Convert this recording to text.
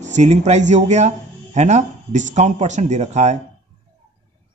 Selling price ये हो गया है ना, डिस्काउंट परसेंट दे रखा है।